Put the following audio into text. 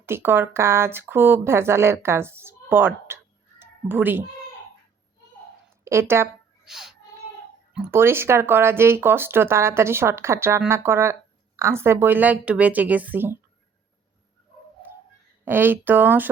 বিরক্তিকর কাজ, খুব ভেজালের কাজ। পট ভুঁড়ি এটা পরিষ্কার করা যেই কষ্ট, তাড়াতাড়ি শর্টকাট রান্না করা আছে বইলা একটু বেঁচে গেছি। এই তো।